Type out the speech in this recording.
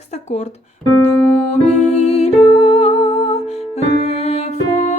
Акорд. До, мі, ля, ре, фа.